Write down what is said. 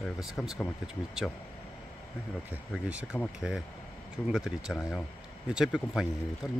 여기도 새까맣게 좀 있죠. 이렇게 여기 새까맣게 죽은 것들이 있잖아요. 이게 잿빛곰팡이에요.